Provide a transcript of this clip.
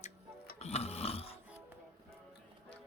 (no speech)